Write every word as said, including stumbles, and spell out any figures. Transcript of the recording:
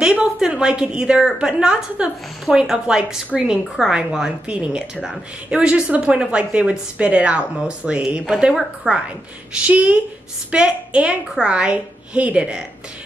They both didn't like it either, but not to the point of like screaming, crying while I'm feeding it to them. It was just to the point of like they would spit it out mostly, but they weren't crying. She spit and cry, hated it.